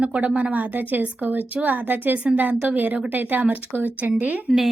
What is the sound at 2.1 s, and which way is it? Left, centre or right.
Speech, right.